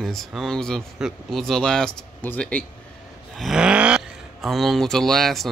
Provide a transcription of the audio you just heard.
How long was the last? Was it 8? How long was the last?